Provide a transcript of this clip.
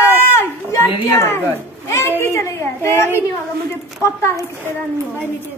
मेरी है भाई बारी। एक ही चली है, तेरा भी नहीं होगा, मुझे पता है कि तेरा नहीं होगा। नीचे।